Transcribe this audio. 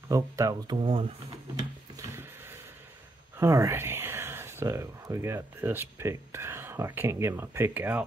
Oh, that was the one. Alrighty, so we got this picked. I can't get my pick out.